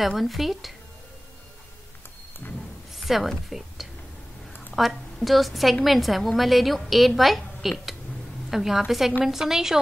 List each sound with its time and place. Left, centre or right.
0.0 s a woman's voice: centre
2.4 s a sound: left
3.0 s a woman's voice: centre